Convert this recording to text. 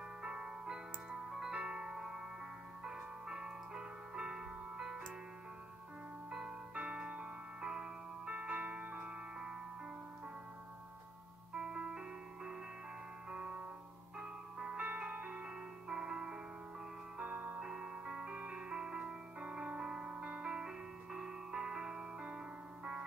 (no speech)